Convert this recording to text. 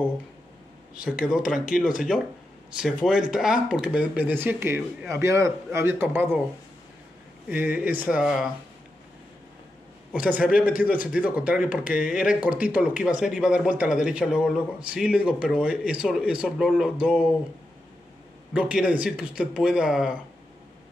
Se quedó tranquilo el señor. Se fue el... Ah, porque me decía que había tomado esa... O sea, se había metido en sentido contrario porque era en cortito lo que iba a hacer, iba a dar vuelta a la derecha luego, luego. Sí, le digo, pero eso no quiere decir que usted pueda.